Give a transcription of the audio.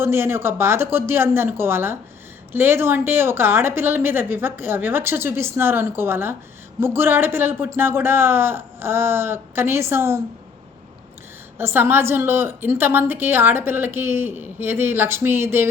అని ఒక బాధ కొద్దీ అంది అనుకోవాలా? లేదు అంటే ఒక ఆడపిల్లల మీద వివక్ష చూపిస్తున్నారు అనుకోవాలా? ముగ్గురు ఆడపిల్లలు పుట్టినా కూడా కనీసం సమాజంలో ఇంతమందికి ఆడపిల్లలకి ఏది లక్ష్మీదేవి.